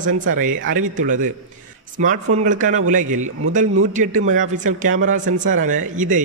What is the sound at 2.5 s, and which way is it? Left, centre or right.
A man's voice, centre.